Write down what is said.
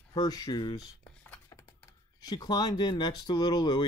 her shoes. She climbed in next to Little Louie.